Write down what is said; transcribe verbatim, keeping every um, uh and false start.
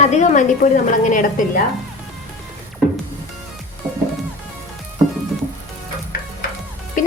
അധികം മല്ലിപ്പൊടി നമ്മളങ്ങനെ ഇടത്തില്ല. പിന്നെ.